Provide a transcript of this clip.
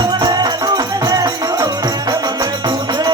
(no speech)